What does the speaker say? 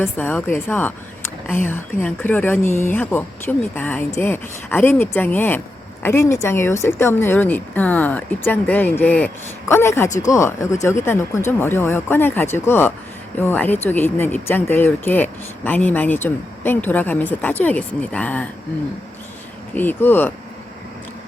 들었어요. 그래서 아유, 그냥 그러려니 하고 키웁니다. 이제 아랫입장에 요 쓸데없는 요런 잎장들 이제 꺼내 가지고 여기다 놓고는 좀 어려워요. 꺼내 가지고 요 아래쪽에 있는 잎장들 이렇게 많이 많이 좀 뺑 돌아가면서 따줘야겠습니다. 그리고.